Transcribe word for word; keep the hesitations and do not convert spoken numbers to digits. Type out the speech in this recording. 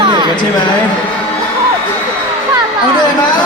เหนื่อยกันใช่ไหม เอาเหนื่อยไหม